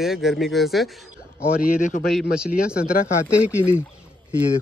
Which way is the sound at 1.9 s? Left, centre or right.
Left.